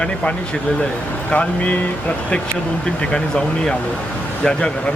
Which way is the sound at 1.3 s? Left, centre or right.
Left.